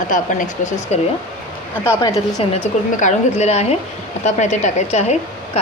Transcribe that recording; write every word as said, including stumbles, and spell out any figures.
आता आपण next process करूया. आता आपण याच्यातलं शेंगदाण्याचं कूट मी काढून घेतलेलं आहे. आता आपण याच्यात टाकायचं आहे.